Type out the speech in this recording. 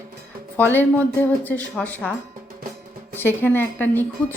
ফলের মধ্যে হচ্ছে শশা, সেখানে একটা নিখুঁত।